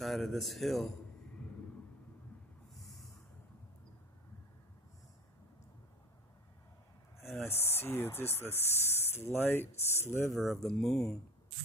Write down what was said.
Side of this hill. And I see just a slight sliver of the moon.